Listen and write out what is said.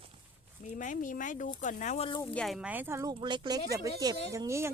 มีไหมมีไหมดูก่อนนะว่าลูกใหญ่ไหม ถ้าลูกเล็กๆ อย่าไปเก็บ อย่างนี้ยัง